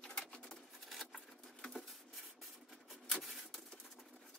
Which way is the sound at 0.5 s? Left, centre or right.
Centre.